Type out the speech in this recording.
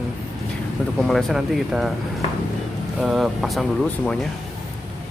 Untuk pemolesan nanti kita pasang dulu semuanya.